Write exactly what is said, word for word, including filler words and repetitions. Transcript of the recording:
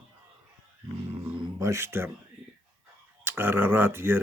М, Бачите, Арарат.